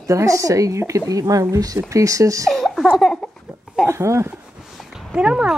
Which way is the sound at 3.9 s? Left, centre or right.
Right.